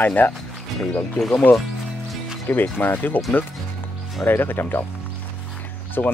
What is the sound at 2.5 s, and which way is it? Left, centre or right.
Speech, left.